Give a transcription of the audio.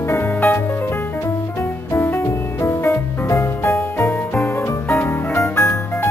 (no speech)